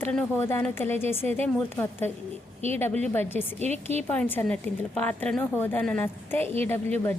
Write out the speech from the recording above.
పాత్రను హోదాను తెలియజేసేదే మూర్తిమత్వం, EW Burgess. ఇవి కీ పాయింట్స్ అన్నట్టు ఇందులో. పాత్రను హోదాను నచ్చితే ఈడబ్ల్యూ.